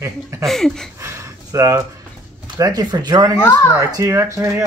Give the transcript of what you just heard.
So, thank you for joining us for our T-Rex video.